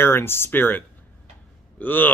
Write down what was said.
And spirit. Ugh.